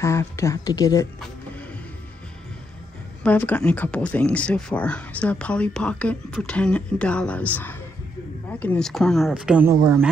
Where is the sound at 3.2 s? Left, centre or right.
Centre.